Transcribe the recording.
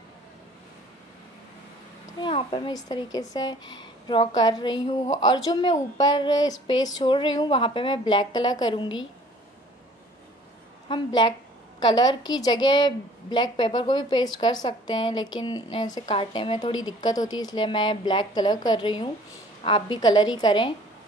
तो यहाँ पर मैं इस तरीके से ड्रॉ कर रही हूँ और जो मैं ऊपर स्पेस छोड़ रही हूँ वहाँ पे मैं ब्लैक कलर करूँगी। हम ब्लैक कलर की जगह ब्लैक पेपर को भी पेस्ट कर सकते हैं, लेकिन ऐसे काटने में थोड़ी दिक्कत होती है, इसलिए मैं ब्लैक कलर कर रही हूँ। आप भी कलर ही करें।